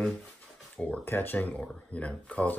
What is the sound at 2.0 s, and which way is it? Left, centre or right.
Speech, left.